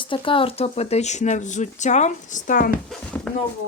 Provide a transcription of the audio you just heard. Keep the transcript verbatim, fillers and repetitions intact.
Ось таке ортопедичне взуття, стан нового.